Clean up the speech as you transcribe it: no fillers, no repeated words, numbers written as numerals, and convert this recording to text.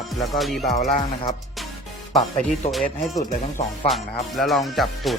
แล้วก็ rebound ล่างนะครับ ปรับไปที่ตัว S ให้สุดเลยทั้งสองฝั่งนะครับ แล้วลองจับตูด